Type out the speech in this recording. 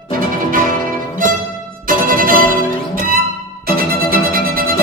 (no speech)